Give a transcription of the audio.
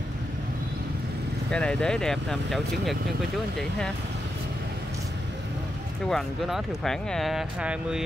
Cây này đế đẹp, nằm chậu chữ nhật nha cô chú anh chị ha. Cái hoành của nó thì khoảng 20.